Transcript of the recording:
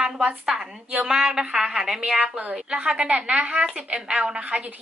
านวัตสันเยอะมากนะคะ หาได้ไม่ยากเลย ราคากันแดดหน้า 50 ml นะคะ อยู่ที่